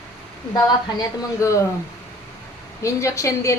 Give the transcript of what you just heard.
दवाखान्यात मग इंजेक्शन दिलं.